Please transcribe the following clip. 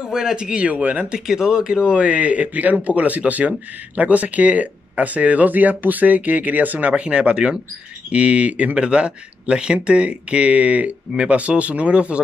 Buena, chiquillos, weón. Antes que todo quiero explicar un poco la situación. La cosa es que hace 2 días puse que quería hacer una página de Patreon y en verdad la gente que me pasó su número fue